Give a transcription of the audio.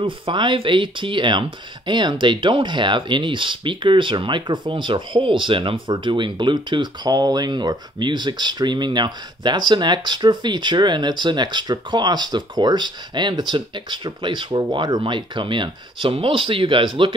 5 ATM, and they don't have any speakers or microphones or holes in them for doing Bluetooth calling or music streaming. Now, that's an extra feature, and it's an extra cost, of course, and it's an extra place where water might come in. So most of you guys look